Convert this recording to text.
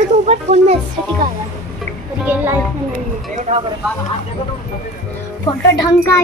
तो ऊपर फोन में एस्थेटिक आ रहा है और ये लाइफ में नहीं है। फोटो ढंग का।